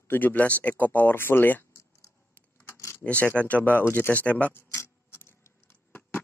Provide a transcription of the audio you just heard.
17 Eco Powerful ya. Ini saya akan coba uji tes tembak.